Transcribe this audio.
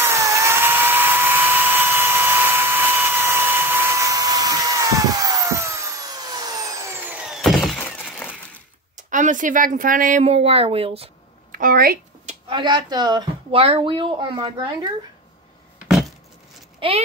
I'm gonna see if I can find any more wire wheels. Alright, I got the wire wheel on my grinder.